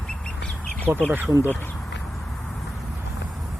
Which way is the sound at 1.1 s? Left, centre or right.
Right.